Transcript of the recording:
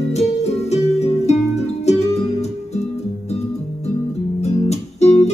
(no speech)